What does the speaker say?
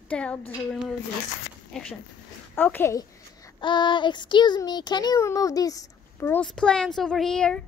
To help to remove this action. Okay. Excuse me, can you remove these rose plants over here?